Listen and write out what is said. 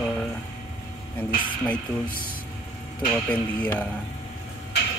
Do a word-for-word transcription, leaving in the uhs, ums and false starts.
And this is my tools to open the uh,